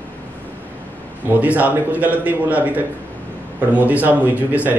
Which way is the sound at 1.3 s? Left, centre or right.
Centre.